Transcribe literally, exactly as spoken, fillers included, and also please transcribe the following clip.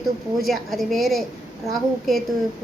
పూజ అది వేరే. రాహుకేతు.